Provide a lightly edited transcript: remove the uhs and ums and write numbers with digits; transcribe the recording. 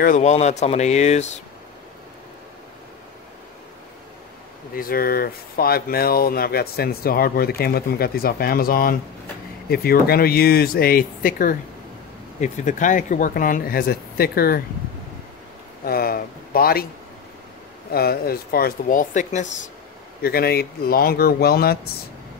Here are the Welnuts I'm going to use. These are 5 mil, and I've got stainless steel hardware that came with them. I got these off Amazon. If you were going to use a thicker, if the kayak you're working on has a thicker body, as far as the wall thickness, you're going to need longer Welnuts.